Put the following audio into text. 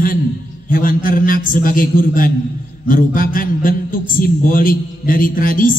Hewan ternak sebagai kurban merupakan bentuk simbolik dari tradisi.